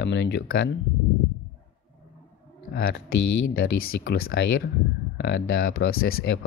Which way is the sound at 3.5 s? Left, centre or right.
Left.